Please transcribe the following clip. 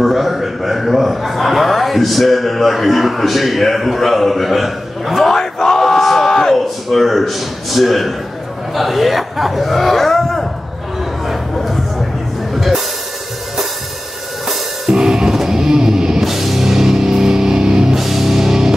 Rocking, man, come on. All right. He's standing there like a human machine. Yeah, move around a little bit, man. Voivod! Called Submerged Sin. Yeah. Okay.